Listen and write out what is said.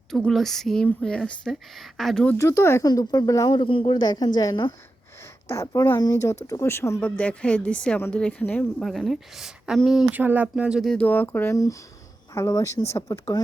কতগুলো সিম হয়ে আসছে। আর রৌদ্র তো এখন দুপুরবেলা ওরকম করে দেখা যায় না, তারপর আমি যতটুকু সম্ভব দেখাই দিছি আমাদের এখানে বাগানে। আমি ইনশাল্লাহ আপনারা যদি দোয়া করেন, ভালোবাসেন, সাপোর্ট করেন।